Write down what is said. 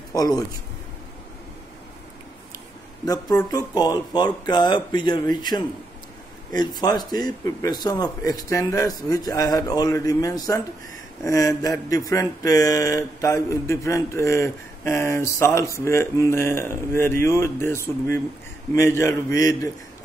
Follows. The protocol for cryopreservation is first is preparation of extenders, which I had already mentioned, that different salts were used. They should be measured, weighed.